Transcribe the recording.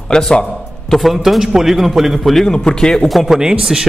Olha só, estou falando tanto de polígono, polígono, polígono, porque o componente se chama